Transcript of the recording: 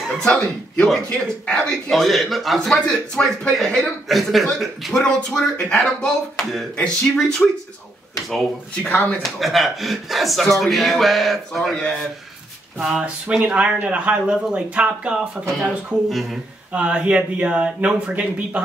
I'm telling you, he'll get canceled. Av get canceled. Oh yeah, look, Somebody's petty to hate him. It's a clip. Put it on Twitter and add them both. Yeah. And she retweets. It's over. It's over. She comments. It's over. That sucks to be you, Av. Sorry, Av. Swinging iron at a high level like Topgolf. I thought that was cool. Mm-hmm. He had the known for getting beat behind.